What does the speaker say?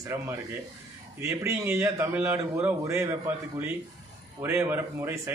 சிரமமாக இருக்குது. இது எப்படிங்க ஐயா தமிழ்நாடு பூரா ஒரே வெப்பாத்து குழி, ஒரே வரப்பு முறை?